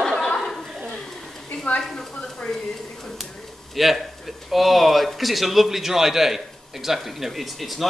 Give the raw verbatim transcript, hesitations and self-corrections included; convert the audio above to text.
He's making up for the three years he couldn't do it. Yeah. Oh, because it's a lovely dry day. Exactly. You know, it's it's nice.